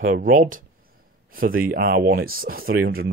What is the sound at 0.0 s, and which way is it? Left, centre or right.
Speech, right.